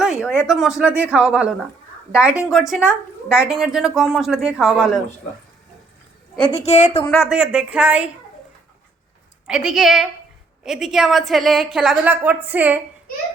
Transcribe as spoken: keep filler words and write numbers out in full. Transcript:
এত মশলা দিয়ে খাওয়া ভালো না, ডায়েটিং করছি না, ডায়েটিংয়ের জন্য কম মশলা দিয়ে খাওয়া ভালো। মশলা। এদিকে তোমরা দেখাই, এদিকে এদিকে আমার ছেলে খেলাধুলা করছে।